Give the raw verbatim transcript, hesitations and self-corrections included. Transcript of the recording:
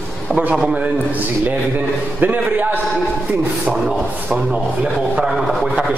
Θα μπορούσαμε να πούμε δεν ζηλεύει, δεν, δεν νευριάζει. Τι είναι φθονό, φθονό. Βλέπω πράγματα που έχει κάποιος.